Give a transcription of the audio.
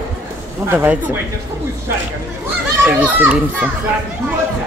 Ну, давайте повеселимся.